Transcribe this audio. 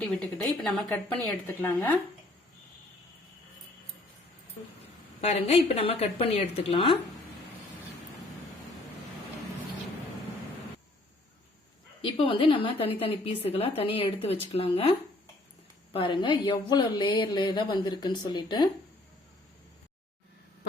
விட்டுக்கிட்டு இப்போ நம்ம கட் பண்ணி எடுத்துக்கலாங்க. பாருங்க, இப்போ நம்ம கட் பண்ணி எடுத்துக்கலாம். இப்போ வந்து நம்ம தனித்தனி பீஸுகளா தனியாக எடுத்து வச்சுக்கலாங்க. பாருங்க, எவ்வளவு லேயர் லேயரா வந்திருக்குன்னு சொல்லிட்டு.